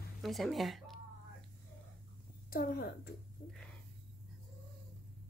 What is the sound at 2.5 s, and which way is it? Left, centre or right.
Speech, left.